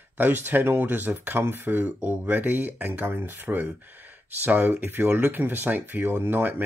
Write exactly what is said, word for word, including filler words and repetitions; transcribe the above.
Those ten orders have come through already and going through. So if you're looking for something for your nightmare